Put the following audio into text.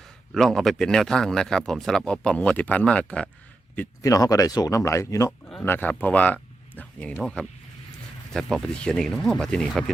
ลองเอาไปเป็นแนวทางนะครับ ผมสำหรับอป้อมงวดที่ผ่านมาก็ พี่น้องเขาก็ได้โศกน้ำไหลอยู่เนาะนะครับ เพราะว่าอย่างนี้เนาะครับ อาจารย์ป้อมปฏิเขียนอีกเนาะบัดที่นี้ครับพี่